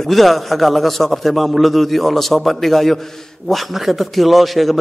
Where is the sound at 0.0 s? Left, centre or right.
Centre.